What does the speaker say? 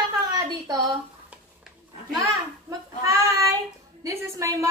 Ka nga dito. Ma, hi! This is my mom.